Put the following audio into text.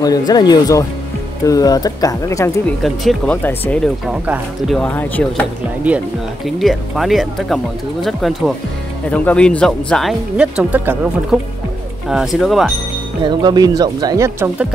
Ngoài đường rất là nhiều rồi. Từ tất cả các cái trang thiết bị cần thiết của bác tài xế đều có cả, từ điều hòa hai chiều, chạy được lái điện, kính điện, khóa điện, tất cả mọi thứ vẫn rất quen thuộc. Hệ thống cabin rộng rãi nhất trong tất cả các phân khúc. Xin lỗi các bạn, hệ thống cabin rộng rãi nhất trong tất cả.